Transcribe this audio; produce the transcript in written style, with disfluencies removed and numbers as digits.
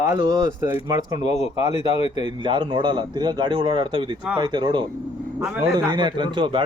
ಕಾಲು ಇದು ಮಾಡಿಸ್ಕೊಂಡು ಹೋಗು, ಕಾಲು ಇದಾಗೈತೆ, ಇಲ್ಲಿ ಯಾರು ನೋಡಲ್ಲ. ತಿರ್ಗಾ ಗಾಡಿ ಓಡಾಡ್ತಾವ ಇಲ್ಲಿ, ಚಿಕ್ಕ ಐತೆ ರೋಡು. ನೋಡು ನೀನೇ ಟ್ರಂಚು. ಬೇಡ.